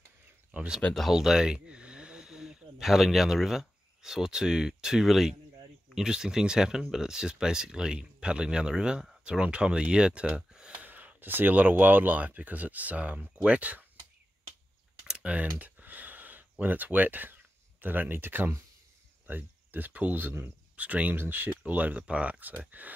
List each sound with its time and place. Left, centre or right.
1.1 s speech: centre
15.0 s computer keyboard: centre
19.2 s speech: right